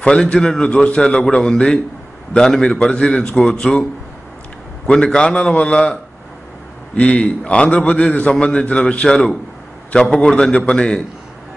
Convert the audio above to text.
ఫలించినటువంటి జోస్యాల్లో కూడా ఉంది. దాన్ని మీరు పరిశీలించుకోవచ్చు. కొన్ని కారణాల వల్ల ఈ ఆంధ్రప్రదేశ్కి సంబంధించిన విషయాలు చెప్పకూడదని చెప్పని.